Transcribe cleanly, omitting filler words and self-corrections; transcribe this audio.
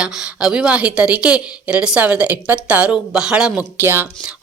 ಅವಿವಾಹಿತರಿಗೆ 2026 ಬಹಳ ಮುಖ್ಯ.